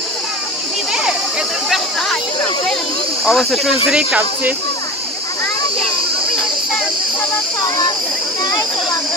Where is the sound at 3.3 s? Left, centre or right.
Centre.